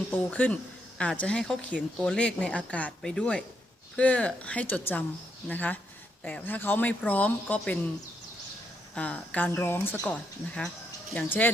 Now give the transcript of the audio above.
โตขึ้นอาจจะให้เขาเขียนตัวเลขในอากาศไปด้วย เพื่อให้จดจำนะคะ แต่ถ้าเขาไม่พร้อมก็เป็นการร้องซะก่อนนะคะ อย่างเช่น